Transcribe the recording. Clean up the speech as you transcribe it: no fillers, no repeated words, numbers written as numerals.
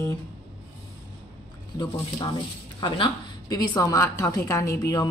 ဒီလိုပုံဖြစ်သွားမယ်ဟုတ်ပြီနော်။ပြီးပြီဆိုမှထောက်ထိပ်ကနေပြီးတော့